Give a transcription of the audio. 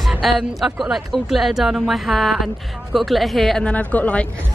I've got like all glitter done on my hair, and I've got glitter here, and then I've got like